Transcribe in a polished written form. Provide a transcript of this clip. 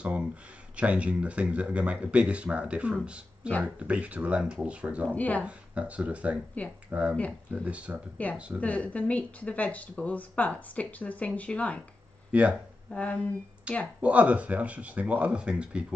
On changing the things that are going to make the biggest amount of difference. So the beef to the lentils, for example. That sort of thing. This type of, sort of The meat to the vegetables, but stick to the things you like. Yeah. Yeah. What other thing? I was just thinking, what other things people